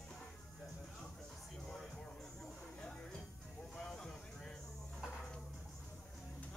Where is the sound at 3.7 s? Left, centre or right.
Centre.